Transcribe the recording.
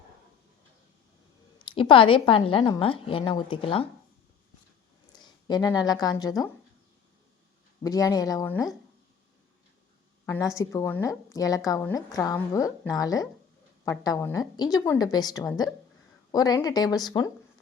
இப்போ அதே பேனில் நம்ம எண்ணெய் ஊற்றிக்கலாம். எண்ணெய் நல்லா காஞ்சதும் பிரியாணி இலை 1, அன்னாசிப்பூ 1, ஏலக்காய் 1, கிராம்பு 4, பட்டை 1, இஞ்சி பூண்டு பேஸ்ட் வந்து ஒரு 2 டேபிள் ஸ்பூன்.